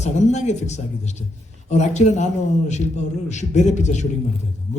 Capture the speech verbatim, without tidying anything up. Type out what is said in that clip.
ಸಡನ್ನಾಗಿ ಫಿಕ್ಸ್ ಆಗಿದ್ದಷ್ಟೇ. ಅವ್ರು ಆ್ಯಕ್ಚುಲಿ ನಾನು ಶಿಲ್ಪ ಅವರು ಶು ಬೇರೆ ಪಿಕ್ಚರ್ ಶೂಟಿಂಗ್ ಮಾಡ್ತಾಯಿದ್ದೆ.